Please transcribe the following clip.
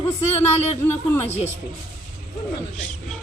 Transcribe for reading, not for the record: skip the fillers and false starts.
হচ্ছে, নাহলে কোন মানুষ আসবে?